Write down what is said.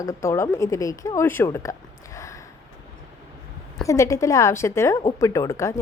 ഭാഗത്തോളം ഇതിലേക്ക് ഒഴിച്ചു കൊടുക്കാം. എന്നിട്ട് ഇതിൽ ആവശ്യത്തിന് ഉപ്പിട്ട് കൊടുക്കുക.